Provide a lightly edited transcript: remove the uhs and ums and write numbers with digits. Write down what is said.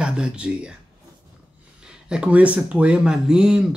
Cada dia. É com esse poema lindo.